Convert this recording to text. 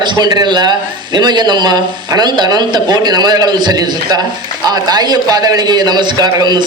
ಮಾಡಿಸ್ಕೊಂಡಿರಲ್ಲ, ನಿಮಗೆ ನಮ್ಮ ಅನಂತ ಅನಂತ ಕೋಟಿ ನಮನಗಳನ್ನು ಸಲ್ಲಿಸುತ್ತಾ ಆ ತಾಯಿಯ ಪಾದಗಳಿಗೆ ನಮಸ್ಕಾರಗಳನ್ನು.